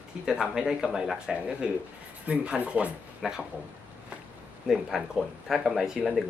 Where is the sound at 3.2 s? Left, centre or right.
Centre.